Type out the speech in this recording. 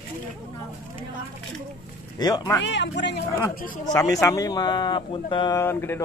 Yuk, Mak. Sami-sami, Mak, punten gede.